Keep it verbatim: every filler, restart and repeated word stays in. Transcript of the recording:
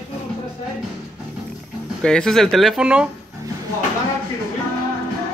Ok, ese es el teléfono.